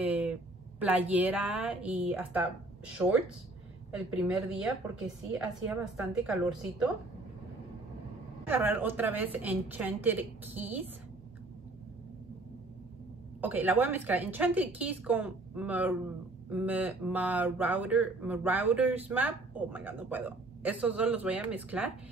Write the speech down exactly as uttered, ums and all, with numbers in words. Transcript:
Playera y hasta shorts el primer día porque sí hacía bastante calorcito. Voy a agarrar otra vez Enchanted Keys. Ok, la voy a mezclar Enchanted Keys con Mar Marauder, Marauders Map. Oh my God, no puedo. Estos dos los voy a mezclar.